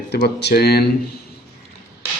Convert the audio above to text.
দেখতে পাচ্ছেন।